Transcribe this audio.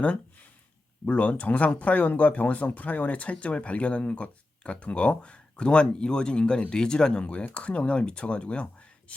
물론 정상 프라이온과 병원성 프라이온의 차이점을 발견한 것 같은 거, 그동안 이루어진 인간의 뇌질환 연구에 큰 영향을 미쳐가지고요.